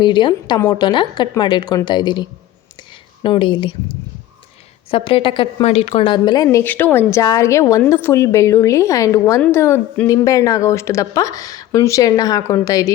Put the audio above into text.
Medium ಟೊಮೊಟೊನ cut ಮಾಡಿ ಇಟ್ಕೊಳ್ತಾ ಇದ್ದೀನಿ. ನೋಡಿ, ಇಲ್ಲಿ ಸಪ್ರೇಟಾಗಿ ಕಟ್ ಮಾಡಿ ಇಟ್ಕೊಂಡಾದ್ಮೇಲೆ ನೆಕ್ಸ್ಟು ಒಂದು ಜಾರ್ಗೆ ಒಂದು ಫುಲ್ ಬೆಳ್ಳುಳ್ಳಿ ಆ್ಯಂಡ್ ಒಂದು ನಿಂಬೆಹಣ್ಣು ಆಗೋವಷ್ಟು ದಪ್ಪ ಹುಣಸೆಹಣ್ಣು ಹಾಕ್ಕೊಳ್ತಾ ಇದ್ದೀನಿ.